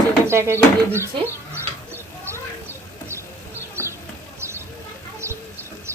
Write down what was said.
চিকেনটা একে একে দিয়ে দিচ্ছি।